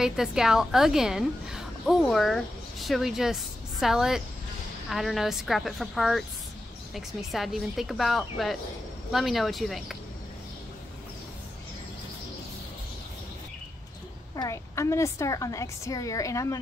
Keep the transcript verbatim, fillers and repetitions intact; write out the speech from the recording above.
This gal again, or should we just sell it? I don't know, scrap it for parts. Makes me sad to even think about, but let me know what you think. All right, I'm gonna start on the exterior and I'm gonna